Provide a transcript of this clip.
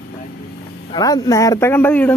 എടാ നേരത്തെ കണ്ട വീട്.